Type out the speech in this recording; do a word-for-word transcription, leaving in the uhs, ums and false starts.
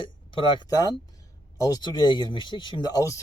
Prag'dan Avusturya'ya girmiştik. Şimdi Avusturya.